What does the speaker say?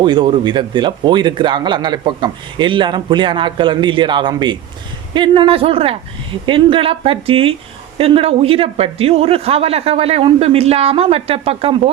இது ஒரு விதத்தில் போயிருக்கிறாங்க. அங்கால பக்கம் எல்லாரும் புளியான ஆக்கள் இல்லையடா தம்பி. என்னன்னா சொல்ற, எங்களை பற்றி எங்களோட உயிரை பற்றி ஒரு கவலை ஒன்றும் இல்லாமல் மற்ற பக்கம் போய்.